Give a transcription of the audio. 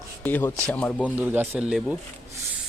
এই হচ্ছে আমার বন্ধুর গাছের লেবু।